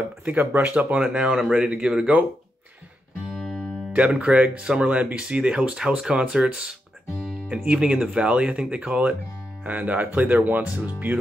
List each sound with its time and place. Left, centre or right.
0.5 s speech: right
1.1 s speech: centre
3.3 s music: centre
3.9 s speech: right